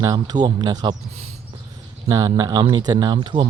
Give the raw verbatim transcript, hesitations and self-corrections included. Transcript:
น้ำท่วมนะครับ หน้าน้ำนี่จะน้ำท่วม